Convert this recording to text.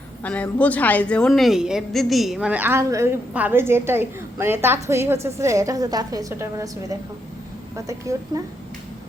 মানে বোঝায় যে ও নেই, এর দিদি, মানে আর ভাবে যে এটাই মানে তাথই হচ্ছে, এটা হচ্ছে তাথই ছোটবেলার ছবি, দেখো কত কিউট না।